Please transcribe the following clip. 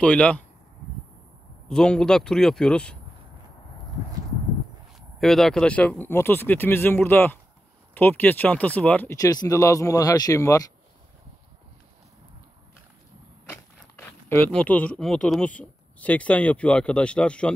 Motoyla Zonguldak turu yapıyoruz. Evet arkadaşlar, motosikletimizin burada top kes çantası var. İçerisinde lazım olan her şeyim var. Evet, motorumuz 80 yapıyor arkadaşlar. Şu an